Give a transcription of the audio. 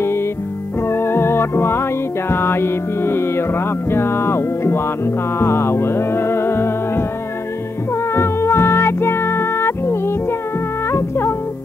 โปรดไว้ใจพี่รักเจ้าวันข้าวเอ๋ย ฟังวาจาพี่จ๋าจง